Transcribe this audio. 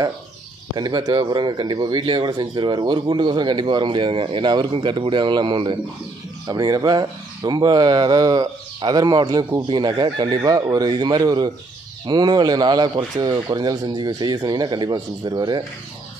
கண்டிப்பாக தேவைப்படுறவங்க கண்டிப்பாக வீட்லேயே கூட செஞ்சு தருவார். ஒரு கூண்டுக்கோசரம் கண்டிப்பாக வர முடியாதுங்க. ஏன்னா அவருக்கும் கட்டுப்படி ஆகல அமௌண்ட்டு. அப்படிங்கிறப்ப ரொம்ப அதாவது அதர் மாவட்டத்துலேயும் கூப்பிட்டீங்கனாக்கா கண்டிப்பாக ஒரு இது மாதிரி ஒரு 3 இல்லை 4 குறைஞ்சாலும் செய்ய சொன்னீங்கன்னா கண்டிப்பாக செஞ்சு தருவார்.